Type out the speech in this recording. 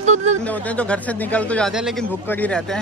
होते हैं जो घर से निकल तो जाते हैं लेकिन भुक्कड़ ही रहते हैं।